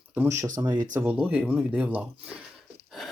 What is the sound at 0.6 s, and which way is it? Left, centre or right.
Speech, right.